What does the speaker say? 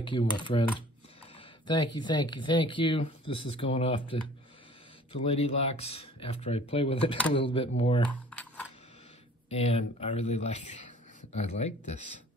Thank you, my friend. Thank you, thank you, thank you. This is going off to Ladylocks after I play with it a little bit more. And I really like this.